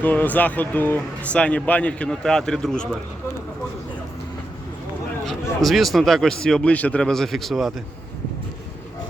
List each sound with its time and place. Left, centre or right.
0.0 s speech: left; by 3.0 s centre
5.2 s speech: centre
7.1 s speech: centre